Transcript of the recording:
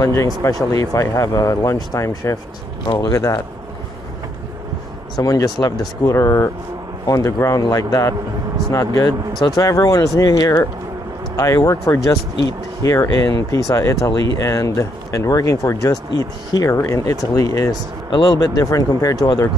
Especially if I have a lunchtime shift. Oh, look at that. Someone just left the scooter on the ground like that. It's not good. So to everyone who's new here, I work for Just Eat here in Pisa, Italy, and working for Just Eat here in Italy is a little bit different compared to other